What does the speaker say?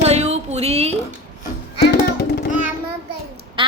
થયું પૂરી? આમાં.